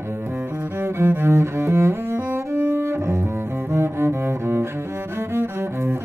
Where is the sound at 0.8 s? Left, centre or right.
Right.